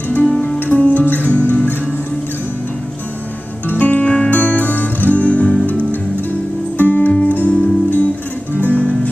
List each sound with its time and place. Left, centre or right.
0.6 s music: left
3.6 s music: left
6.8 s music: left